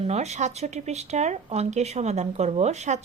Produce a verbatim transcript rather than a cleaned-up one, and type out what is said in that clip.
সাতষট্টি পৃষ্ঠার অঙ্কের সমাধান করব। সাত।